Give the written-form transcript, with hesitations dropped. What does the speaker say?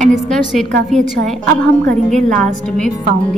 And इसका shade काफ़ी अच्छा है। अब हम करेंगे लास्ट में फाउंडेशन।